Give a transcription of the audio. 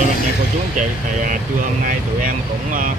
Nha cô chú anh chị, thì trưa hôm nay tụi em cũng.